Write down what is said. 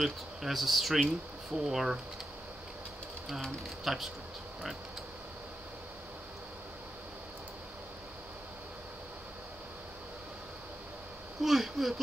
It as a string for TypeScript, right?